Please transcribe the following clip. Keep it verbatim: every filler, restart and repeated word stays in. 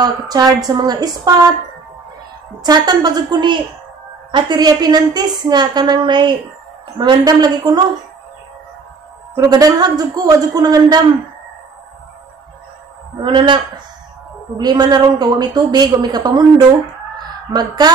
Charge sa mga ispat. Chatan pa jud ko ni Ate Ria Pinantis nga kanang nay mangandam lagi ko no. Pero gadanghag jud ko, wa jud ko nangandam. Mao na na problema na ron kay wa mi tubig, wa mi kapamundo. Magka.